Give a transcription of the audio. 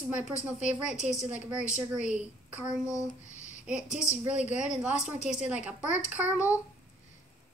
This is my personal favorite. It tasted like a very sugary caramel. It tasted really good, and the last one tasted like a burnt caramel.